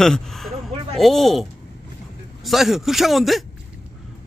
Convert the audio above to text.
그럼 뭘 봐야? 오! 사이즈 흑향어인데?